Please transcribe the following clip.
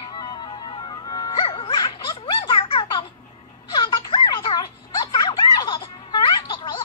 Who left this window open? And the corridor, it's unguarded! Practically.